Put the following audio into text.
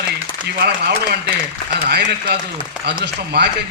ఇవాళ రావడం అంటే అది ఆయన కాదు, అదృష్టం మాకే.